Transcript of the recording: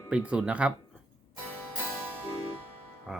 ปิดสุดนะครับ